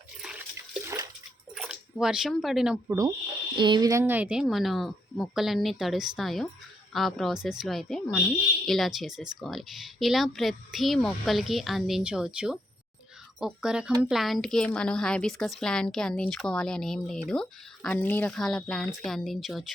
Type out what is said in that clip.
వర్షం పడినప్పుడు ఏ విధంగా అయితే మన మొక్కలన్నీ తడుస్తాయో ఆ ప్రాసెస్లో అయితే మనం ఇలా చేసేసుకోవాలి. ఇలా ప్రతి మొక్కలకి అందించవచ్చు. ఒక్క రకం ప్లాంట్కి మనం హైబిస్కస్ ప్లాంట్కి అందించుకోవాలి అని ఏం లేదు, అన్ని రకాల ప్లాంట్స్కి అందించవచ్చు.